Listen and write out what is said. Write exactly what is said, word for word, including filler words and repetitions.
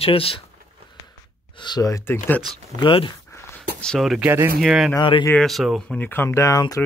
So I think that's good. So to get in here and out of here, so when you come down through